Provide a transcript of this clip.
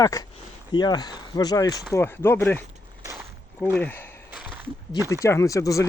Я вважаю, що то добре, коли діти тягнуться до заліза.